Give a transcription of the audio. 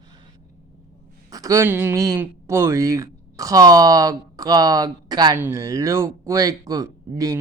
ขึ้นมีปุ๋ยคอกอกันลูกกล้วยขุดดิน